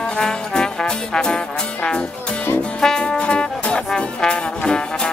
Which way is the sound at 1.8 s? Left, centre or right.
Centre.